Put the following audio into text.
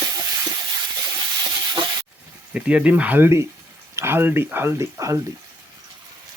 এতিয়া দিম হালধি, হালধি, হালধি, হালধি।